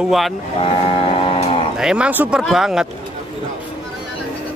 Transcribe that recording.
Nah, emang super banget.